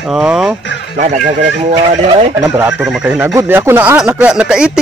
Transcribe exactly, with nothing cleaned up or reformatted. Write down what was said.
Oh. Na daghan kay na semua dia eh. Na barato ra man kayo nagod. Di ako na ah, naka naka.